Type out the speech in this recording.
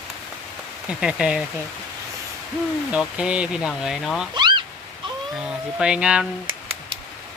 โอเคพี่น้องเอ้ยเนาะ สิไปงาน